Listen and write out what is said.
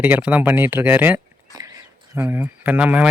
அடிக்கிறப்ப தான் பண்ணிகிட்ருக்காரு. இப்போ நம்ம.